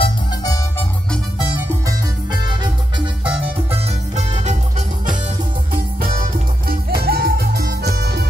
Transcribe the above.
(no speech)